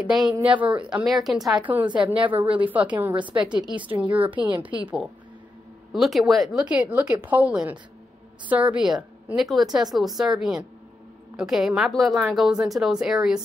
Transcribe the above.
They ain't never, American tycoons have never really fucking respected Eastern European people. Look at Poland, Serbia. Nikola Tesla was Serbian. Okay, my bloodline goes into those areas.